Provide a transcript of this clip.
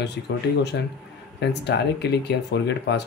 Security question. Friends, direct click here forget password.